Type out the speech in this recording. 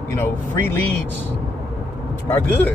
Free leads are good.